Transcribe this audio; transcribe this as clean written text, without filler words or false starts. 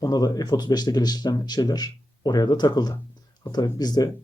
Onda da F-35'te geliştirilen şeyler oraya da takıldı. Hatta biz de